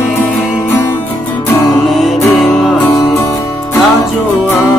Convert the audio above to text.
মনের মাঝে আজও।